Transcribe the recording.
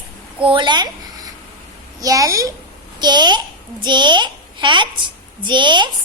Colon L K J H J.